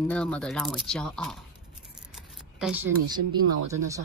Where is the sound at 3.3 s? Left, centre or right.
Centre.